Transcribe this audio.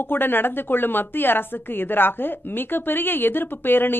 நடந்து கொள்ளும் மத்திய அரசுக்கு எதிராக மிகப்பெரிய எதிர்ப்பு பேரணி.